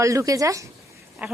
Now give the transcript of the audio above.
ঢুকে যায়।